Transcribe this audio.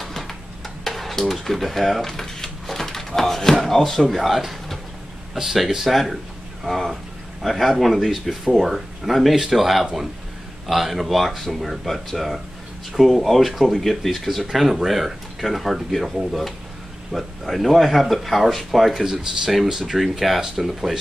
It's always good to have. And I also got a Sega Saturn. I've had one of these before, and I may still have one in a box somewhere, but it's cool, always cool to get these because they're kind of rare, kind of hard to get a hold of. But I know I have the power supply because it's the same as the Dreamcast and the PlayStation.